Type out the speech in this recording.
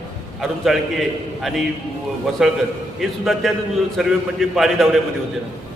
अरुण चाळके आणि वसळकर हे सुद्धा त्याच सर्वे म्हणजे पाणी दौऱ्यामध्ये होते ना.